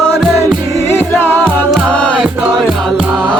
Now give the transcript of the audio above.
রে নিরালায় দয়ালা।